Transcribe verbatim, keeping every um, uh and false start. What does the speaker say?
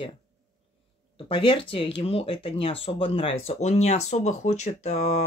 то, поверьте, ему это не особо нравится. Он не особо хочет...